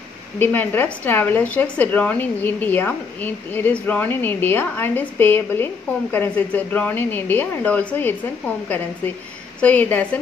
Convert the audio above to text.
Demand drafts, traveler checks drawn in India. It is drawn in India and is payable in home currency. It's drawn in India and also it's in home currency. So it doesn't